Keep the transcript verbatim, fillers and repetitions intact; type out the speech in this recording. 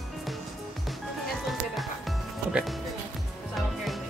I think this one's go back on. Okay. So I don't hear anything.